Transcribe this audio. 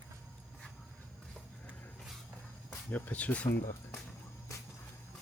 옆에 칠성각.